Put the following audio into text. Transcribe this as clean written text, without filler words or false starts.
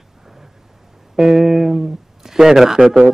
Και έγραψε το.